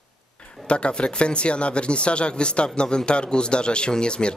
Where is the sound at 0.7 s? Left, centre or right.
Left.